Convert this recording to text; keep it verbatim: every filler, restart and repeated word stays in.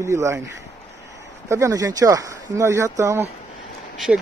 Line. Tá vendo, gente, ó? E nós já estamos chegando.